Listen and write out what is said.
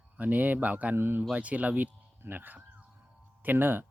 วันนี้บ่าวกันวชิรวิทย์นะครับ เทรนเนอร์